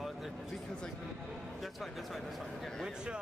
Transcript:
Because I can. That's fine, that's fine, that's fine. Yeah, Which